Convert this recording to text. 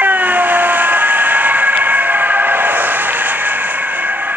(no speech)